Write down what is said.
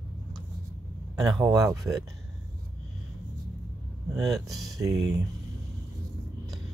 And a whole outfit. Let's see.